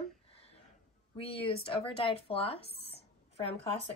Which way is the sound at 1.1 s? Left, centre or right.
Centre.